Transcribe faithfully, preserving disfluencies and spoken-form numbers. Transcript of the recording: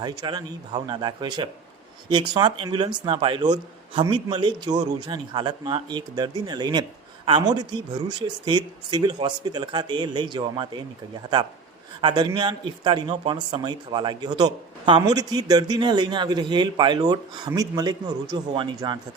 ભાઈચારાની ભાવના દાખવે છે. એકસો આઠ એમ્બ્યુલન્સના પાયલોટ હમીદ મલેક, જેઓ રોજાની હાલતમાં એક દર્દીને લઈને આમોદથી ભરૂચ સ્થિત સિવિલ હોસ્પિટલ ખાતે લઈ જવા માટે નીકળ્યા હતા. આ દરમિયાન ઇફતારીનો પણ સમય થવા લાગ્યો હતો. આમોદથી દર્દીને લઈને આવી રહેલ પાયલોટ હમીદ મલેકનો રોજો હોવાની જાણ થતાં.